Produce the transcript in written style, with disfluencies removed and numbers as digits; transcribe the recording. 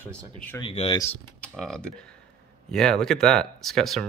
So I can show you guys. Yeah, look at that. It's got some